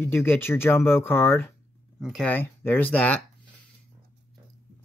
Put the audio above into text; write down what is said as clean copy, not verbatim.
You do get your jumbo card. Okay, there's that.